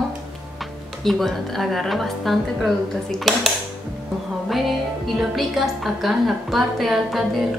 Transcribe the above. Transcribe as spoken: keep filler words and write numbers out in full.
Y bueno, agarra bastante producto, así que vamos a ver. Y lo aplicas acá en la parte alta del